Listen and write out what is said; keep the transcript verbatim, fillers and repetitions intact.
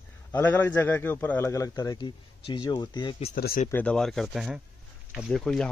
अलग अलग जगह के ऊपर अलग अलग तरह की चीज़ें होती है, किस तरह से पैदावार करते हैं। अब देखो यहाँ।